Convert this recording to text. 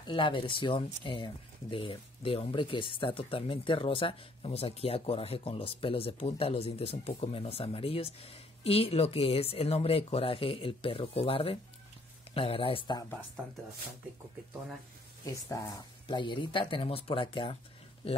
La versión de hombre, que está totalmente rosa. Vemos aquí a Coraje con los pelos de punta, los dientes un poco menos amarillos. Y lo que es el nombre de Coraje, el perro cobarde. La verdad está bastante, bastante coquetona esta playerita. Tenemos por acá la